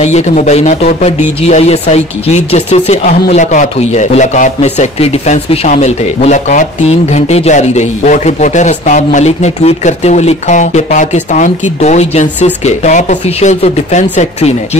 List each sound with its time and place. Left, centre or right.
0.0 s speech: left